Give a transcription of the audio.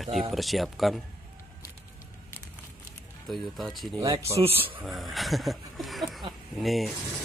Dipersiapkan Toyota Genio Lexus. Nah, ini.